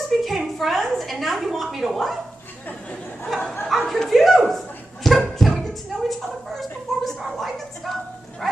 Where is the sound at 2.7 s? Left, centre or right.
Centre.